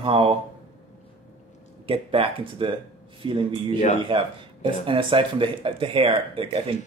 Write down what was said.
Get back into the feeling we usually have. And aside from the hair, like I think.